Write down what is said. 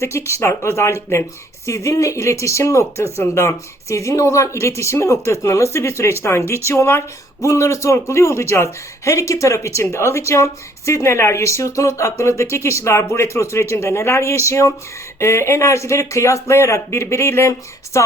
Kişiler özellikle sizinle iletişim noktasında, sizinle olan iletişimi noktasında nasıl bir süreçten geçiyorlar? Bunları sorguluyor olacağız. Her iki taraf için de alacağım. Siz neler yaşıyorsunuz? Aklınızdaki kişiler bu retro sürecinde neler yaşıyor? Enerjileri kıyaslayarak birbiriyle.